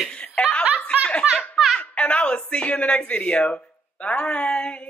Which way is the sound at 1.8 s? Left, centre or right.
Left.